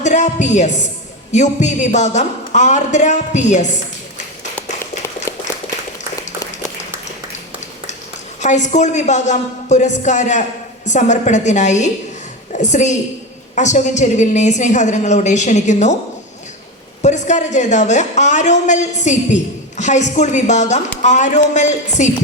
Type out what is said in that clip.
Ardra PS, UP വിഭാഗം ആർദ്ര PS. High school വിഭാഗം പുരസ്കാര സമർപ്പണത്തിനായി ശ്രീ അശോകൻ ചെരുവിലിനെ സ്നേഹാദരങ്ങളോടെ ക്ഷണിക്കുന്നു. പുരസ്കാര ജേതാവ് ആരോമൽ CP, high school വിഭാഗം ആരോമൽ CP.